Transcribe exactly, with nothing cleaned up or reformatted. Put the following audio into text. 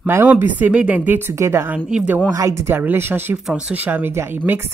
My own be say make dem dey together, and if they wan hide their relationship from social media, it makes.